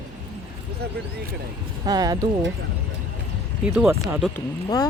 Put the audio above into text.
ಹಾಂ, ಅದು ಇದು ಹೊಸ, ಅದು ತುಂಬ.